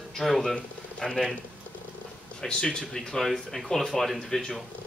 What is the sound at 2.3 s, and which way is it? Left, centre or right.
Speech, centre.